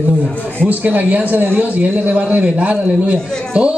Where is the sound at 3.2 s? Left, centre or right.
Centre.